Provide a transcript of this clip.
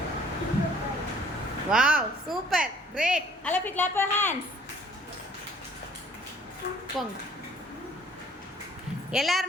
Wow, super, great. All of you clap your hands. போங்க எல்லாரும்.